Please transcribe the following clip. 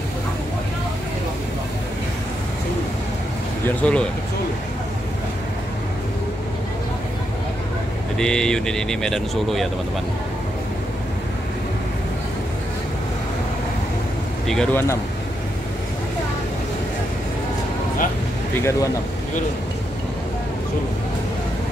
Tujuan Solo ya? Solo. Jadi unit ini Medan Solo ya teman-teman. 326. Hah? 326. 326. Solo.